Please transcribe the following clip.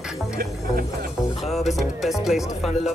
Love is the best place to find a love.